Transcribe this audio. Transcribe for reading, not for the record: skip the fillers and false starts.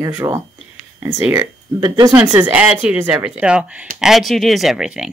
Usual. And so but this one says attitude is everything. So attitude is everything.